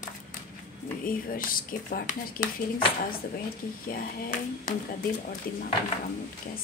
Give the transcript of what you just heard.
Viewers के partner की feelings आज दोपहर की क्या है, उनका दिल और दिमाग, उनका मूड कैसा।